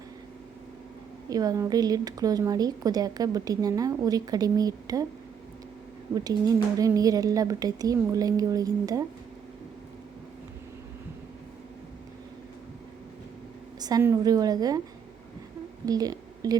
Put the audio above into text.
ಇವಾಗ ನೋಡಿ, lid close ಮಾಡಿ ಕುದಿಯಾಕ ಬಿಟ್ಟಿದ್ದು ನಾನು. ಉರಿ ಕಡಿಮೆ ಇಟ್ಟು ಬಿಟ್ಟಿದ್ದೀನಿ. ನೋಡಿ, ನೀರೆಲ್ಲ ಬಿಟ್ಟೈತಿ ಮೂಲಂಗಿ ಒಳಗಿಂದ. ಸಣ್ಣ ಉರಿ ಒಳಗೆ. ಲಿಡ್.